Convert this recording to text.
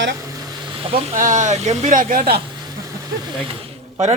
അപ്പം ഗംഭീരാക്കുക കേട്ടാ. Thank you.